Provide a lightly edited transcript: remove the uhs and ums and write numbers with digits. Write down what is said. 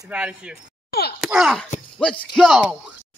I'm out of here. Let's go!